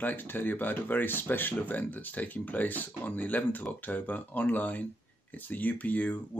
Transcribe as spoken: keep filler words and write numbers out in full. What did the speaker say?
Like to tell you about a very special event that's taking place on the eleventh of October online. It's the U P U.